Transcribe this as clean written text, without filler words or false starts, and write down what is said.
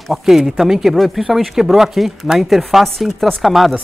Ok, ele também quebrou e principalmente quebrou aqui na interface entre as camadas.